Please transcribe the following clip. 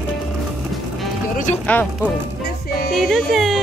열어줘. 아, 어. Wiedersehen.